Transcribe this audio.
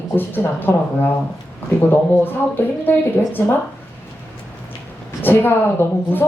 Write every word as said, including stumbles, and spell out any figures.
있고 싶진 않더라고요. 그리고 너무 사업도 힘들기도 했지만 제가 너무 무서워.